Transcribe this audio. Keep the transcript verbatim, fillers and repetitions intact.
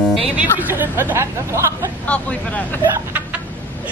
Maybe we should have put that in the vlog. I'll bleep it out.